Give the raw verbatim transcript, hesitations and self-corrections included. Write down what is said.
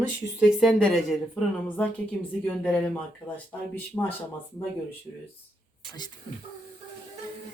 yüz seksen dereceli fırınımıza kekimizi gönderelim arkadaşlar. Pişme aşamasında görüşürüz. Açtın mı?